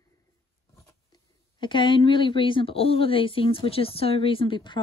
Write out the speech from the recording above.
Again, really reasonable. All of these things were just so reasonably priced.